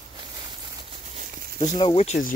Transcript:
There's no witches